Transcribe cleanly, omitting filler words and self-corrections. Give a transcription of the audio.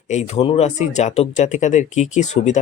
এই ধনুরাশির জাতক জাতিকাদের কি কি সুবিধা।